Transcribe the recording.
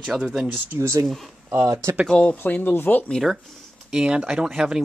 Other than just using a typical plain little voltmeter, and I don't have any.